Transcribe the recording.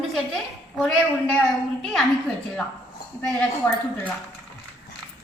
சேர்த்து ஒரே உருண்டை உருட்டி அமுக்கி வச்சிடலாம். இப்போ எல்லாத்தையும் உடச்சி விட்டுடலாம்.